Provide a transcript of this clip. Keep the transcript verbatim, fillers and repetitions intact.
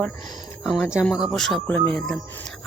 আমার জামা কাপড় সবগুলো মেলে দিলাম।